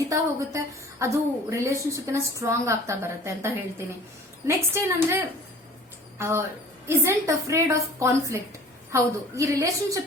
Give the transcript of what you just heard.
ಹೋಗುತ್ತೆ, ಅದು ರಿಲೇಶನ್ಶಿಪ್ ನ ಸ್ಟ್ರಾಂಗ್ ಆಗ್ತಾ ಬರುತ್ತೆ ಅಂತ ಹೇಳ್ತೀನಿ. ನೆಕ್ಸ್ಟ್ ಏನಂದ್ರೆ, isn't afraid of conflict. ಹೌದು, ಈ ರಿಲೇಶನ್ಶಿಪ್.